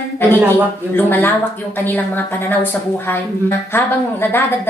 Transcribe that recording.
Lumalawak Lumalawak yung kanilang mga pananaw sa buhay. Habang nadadagdag